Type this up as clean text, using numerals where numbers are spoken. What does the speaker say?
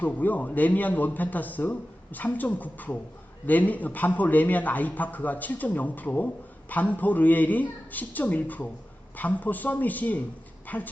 고요. 래미안 원펜타스 3.9%, 반포 래미안 아이파크가 7.0%, 반포 르엘이 10.1%, 반포 서밋이